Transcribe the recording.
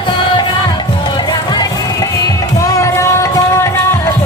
Gora Gora Hari. Gora Gora.